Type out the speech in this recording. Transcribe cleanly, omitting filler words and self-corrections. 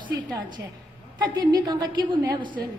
གསིག་བཏང་བྱས། ད་དེ་མི་གང་ག་སྐྱིད་པོ་མེད་པ་བཟོས་ནས།